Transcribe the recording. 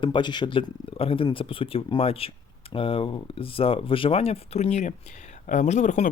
Тим паче, що для Аргентини це, по суті, матч за виживання в турнірі. Можливо, рахунок.